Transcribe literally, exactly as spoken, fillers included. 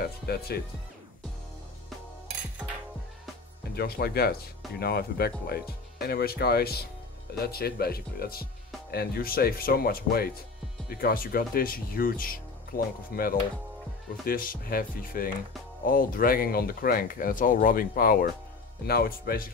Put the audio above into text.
That's it. And just like that, you now have a backplate. Anyways guys, that's it basically. That's and you save so much weight because you got this huge clunk of metal with this heavy thing all dragging on the crank, and it's all rubbing power. And now it's basically